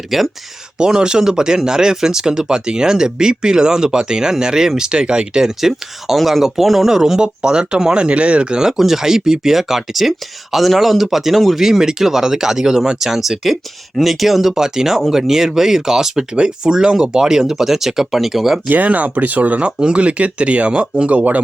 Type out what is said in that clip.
போன வருஷம் வந்து பார்த்தீங்கன்னா நிறைய ஃப்ரெண்ட்ஸ்க்கு வந்து பார்த்தீங்கன்னா இந்த பிபியில் தான் வந்து பார்த்தீங்கன்னா நிறைய மிஸ்டேக் ஆகிக்கிட்டே இருந்துச்சு. அவங்க அங்கே போனோன்னே ரொம்ப பதட்டமான நிலையில் இருக்கிறதுனால கொஞ்சம் ஹை பிபியாக காட்டுச்சு. அதனால வந்து பார்த்தீங்கன்னா உங்களுக்கு ரீமெடிக்கல் வரதுக்கு அதிக விதமான சான்ஸ் இருக்குது. இன்றைக்கே வந்து பார்த்தீங்கன்னா உங்கள் நியர்பை இருக்க ஹாஸ்பிட்டல் போய் ஃபுல்லாக உங்கள் பாடியை வந்து பார்த்தீங்கன்னா செக்அப் பண்ணிக்கோங்க. ஏன் நான் அப்படி சொல்கிறேன்னா, உங்களுக்கே தெரியாமல் உங்கள் உடம்பு.